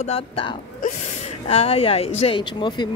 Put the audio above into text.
Natal. Ai, ai. Gente, o